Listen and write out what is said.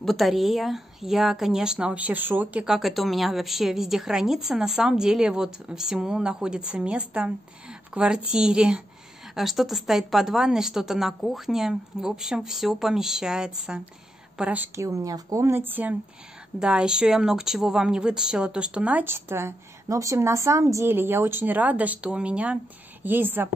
Батарея. Я, конечно, вообще в шоке, как это у меня вообще везде хранится. На самом деле, вот всему находится место в квартире. Что-то стоит под ванной, что-то на кухне. В общем, все помещается. Порошки у меня в комнате. Да, еще я много чего вам не вытащила, то, что начато. Но, в общем, на самом деле, я очень рада, что у меня есть запас.